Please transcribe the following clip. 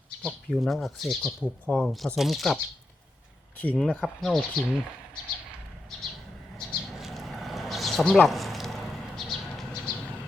พวกผิวหนังอักเสบกับผุพอง ผสมกับ ขิงนะครับเง่าขิง สำหรับ